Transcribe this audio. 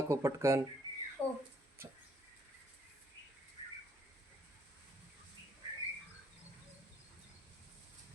दाखव पटकन. हो.